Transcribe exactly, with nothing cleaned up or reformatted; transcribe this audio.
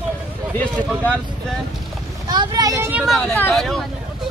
Bierzcie po garstce. Dobra, ja nie mam Dalej, tak?